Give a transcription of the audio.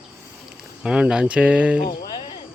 Qhov no nrad ntshe.